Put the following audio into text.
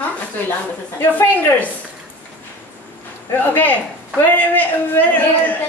Ito lang, basta sa Your fingers. Okay. Where?